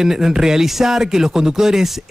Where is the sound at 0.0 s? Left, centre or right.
Centre.